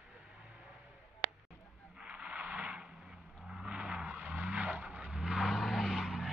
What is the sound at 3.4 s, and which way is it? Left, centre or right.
Vehicle, centre.